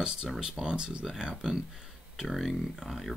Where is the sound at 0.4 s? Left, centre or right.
Right.